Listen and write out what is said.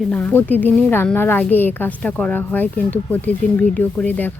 না। প্রতিদিনই রান্নার আগে এ কাজটা করা হয়, কিন্তু প্রতিদিন ভিডিও করে দেখা।